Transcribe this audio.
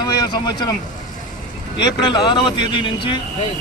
సంవత్సరం ఏప్రిల్ 6వ తేదీ నుంచి.